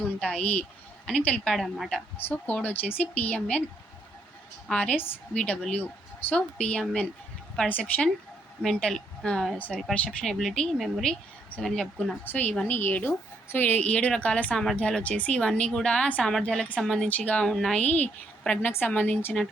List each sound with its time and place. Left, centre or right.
0.0 s a sound: centre
0.3 s a woman's voice: centre
1.5 s a woman's voice: centre
2.1 s a woman's voice: left
4.7 s a woman's voice: centre
8.9 s a woman's voice: centre
9.6 s a woman's voice: centre
10.2 s a woman's voice: centre
12.2 s a woman's voice: left
14.5 s a woman's voice: centre
17.1 s a woman's voice: centre